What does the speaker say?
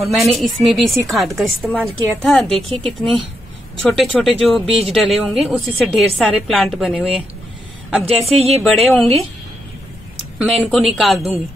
और मैंने इसमें भी इसी खाद का इस्तेमाल किया था। देखिए कितने छोटे छोटे जो बीज डले होंगे उसी से ढेर सारे प्लांट बने हुए हैं। अब जैसे ये बड़े होंगे मैं इनको निकाल दूंगी।